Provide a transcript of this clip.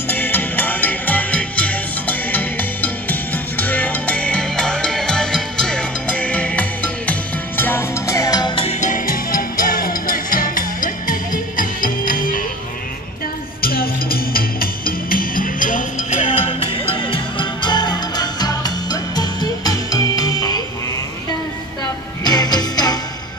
Honey, honey, kiss me. Thrill me, honey, honey, thrill me. Don't tell me, don't stop. Don't tell me, but honey, honey, don't stop, never stop.